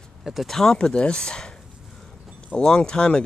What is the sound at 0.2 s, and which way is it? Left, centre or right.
Speech, centre.